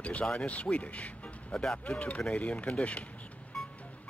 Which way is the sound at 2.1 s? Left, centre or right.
Left.